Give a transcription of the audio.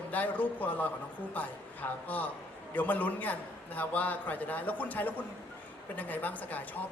ได้รูปโพลารอยด์ของทั้งคู่ไป ครับ ก็เดี๋ยวมาลุ้นกันนะครับว่าใครจะได้ แล้วคุณใช้แล้วคุณเป็นยังไงบ้างสกายชอบ